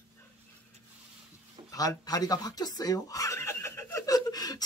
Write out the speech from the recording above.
다리가 바뀌었어요.